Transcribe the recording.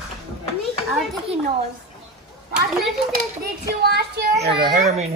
I don't think he knows. Did you wash your hands? Here you go. Here, I mean.